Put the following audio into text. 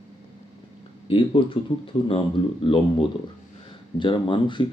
এরপর চতুর্থ নাম হলো লম্বোদর, যারা মানসিক।